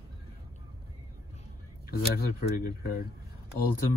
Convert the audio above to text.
It's actually a pretty good card. Ultimate.